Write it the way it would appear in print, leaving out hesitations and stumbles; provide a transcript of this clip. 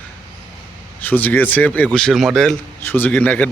Suzuki SF 21-এর model, Suzuki naked.